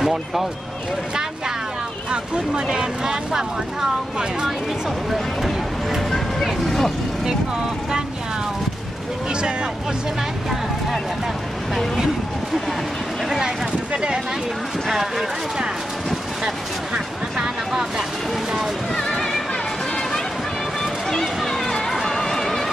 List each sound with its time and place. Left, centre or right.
0.0 s speech: centre
2.0 s speech: right
5.9 s music: centre
14.9 s speech: centre
16.4 s speech: centre
18.9 s a sound: centre
20.8 s music: centre
21.5 s run: centre
22.0 s music: centre